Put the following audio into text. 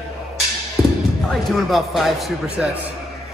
I like doing about 5 supersets.